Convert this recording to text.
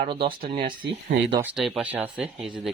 আরো 10টা নিয়ে আসছি, এই 10টা এই পাশে আছে, এই যে।